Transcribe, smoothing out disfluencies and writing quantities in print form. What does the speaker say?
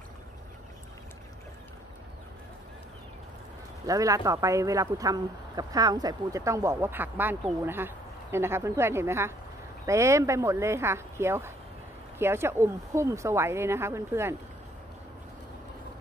แล้วเวลาต่อไปเวลาปูทำกับข้าวของใส่ปูจะต้องบอกว่าผักบ้านปูนะคะเนี่ยนะคะ เพื่อนๆเห็นไหมคะเต็มไปหมดเลยค่ะเขียว เขียวชอุ่มพุ่มสวยเลยนะคะ เพื่อนๆ